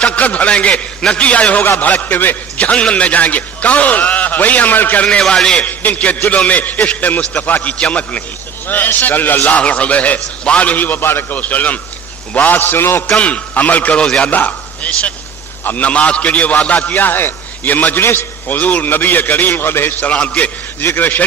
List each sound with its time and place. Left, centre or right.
0.0 s a man's voice: left
5.2 s a man's voice: centre
5.7 s a man's voice: left
11.3 s a man's voice: left
13.1 s a man's voice: left
14.0 s a man's voice: centre
14.3 s a man's voice: left
20.1 s a man's voice: left
20.8 s a man's voice: left